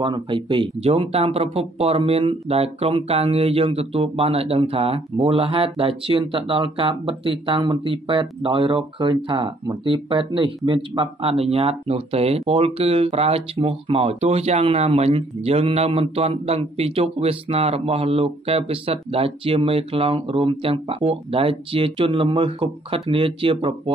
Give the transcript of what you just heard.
2022។ យោងតាមប្រភពព័ត៌មានដែលក្រុមការងារយើងទទួលបានឲ្យដឹងថា មូលហេតុដែលឈានទៅដល់ការបិទទីតាំងមន្ទីរពេទ្យដោយរកឃើញថាមន្ទីរពេទ្យនេះគ្មានច្បាប់អនុញ្ញាតនោះទេ ពោលគឺប្រើឈ្មោះខ្មោច។ ទោះយ៉ាងណាមិញ យើងនៅមិនទាន់ដឹងពីជោគវាសនារបស់លោកកែវពិសិដ្ឋដែលជាមេខ្លោង រួមទាំងបក្ខពួកដែលជាជនល្មើសឃុបឃិតគ្នាជាប្រព័ន្ធ។